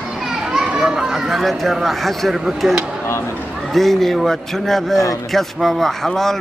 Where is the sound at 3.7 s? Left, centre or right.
Centre.